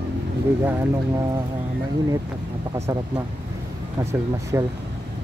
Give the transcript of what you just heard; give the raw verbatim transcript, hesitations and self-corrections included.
Hindi gaanong uh, mainit at napakasarap ma masyal-masyal.